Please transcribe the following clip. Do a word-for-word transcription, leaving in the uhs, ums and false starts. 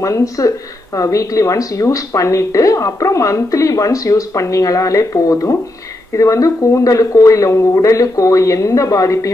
Months weekly once use பண்ணிட்டு அப்புறம் monthly once use பண்ணீங்களாலே போதும். இது வந்து கூந்தலுக்கோ இல்லை உங்கள் உடலுக்கோ எந்த பாதிப்பையும்.